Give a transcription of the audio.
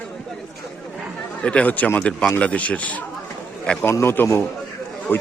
এটা হচ্ছে আমাদের বাংলাদেশের এক অন্যতম।